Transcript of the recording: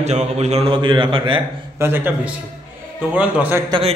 জামা কাপড় ঝোলানো বা কিছু রাখার র্যাক, প্লাস একটা বেশি। তো ওভারঅল 10,000 টাকায়।